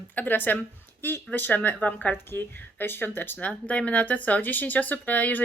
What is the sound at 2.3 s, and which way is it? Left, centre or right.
A woman's voice, left.